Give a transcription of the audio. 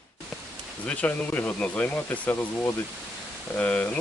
Звичайно, вигодно займатися, розводити.